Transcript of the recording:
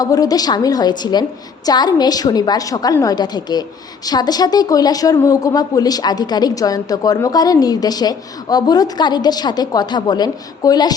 অবরোধে সামিল হয়েছিলেন 4 মে শনিবার সকাল 9টা থেকে। সাথে সাথেই কৈলাসহর মহকুমা পুলিশ আধিকারিক জয়ন্ত কর্মকারের নির্দেশে অবরোধকারীদের সাথে কথা বলেন কৈলাসহর।